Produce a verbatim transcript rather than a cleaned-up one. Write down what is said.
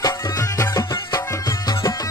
(no speech)